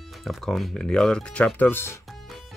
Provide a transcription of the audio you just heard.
Upcoming in the other chapters.